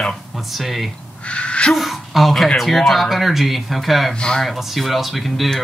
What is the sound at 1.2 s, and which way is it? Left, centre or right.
Crow, left.